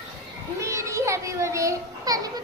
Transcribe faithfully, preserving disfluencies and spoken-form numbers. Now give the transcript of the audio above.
मेरी happy birthday.